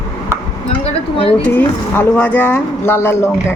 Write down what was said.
রুটি, আলু ভাজা, লাল লাল লঙ্কা।